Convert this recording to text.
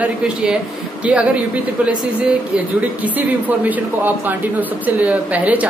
Request ये है कि अगर UPSSSC से जुड़ी किसी भी इंफॉर्मेशन को आप कंटिन्यू सबसे पहले।